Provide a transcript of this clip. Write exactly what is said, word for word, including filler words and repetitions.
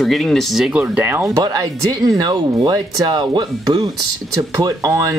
Getting this Ziggler down, but I didn't know what uh, what boots to put on.